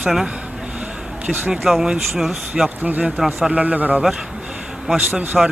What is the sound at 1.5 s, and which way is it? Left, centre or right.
Speech, centre.